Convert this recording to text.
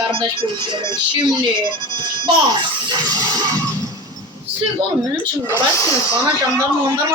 Kardeş bu ülkede. Şimdi bak. Siz oğlum benim için kolaysınız. Bana jandarma jandarma.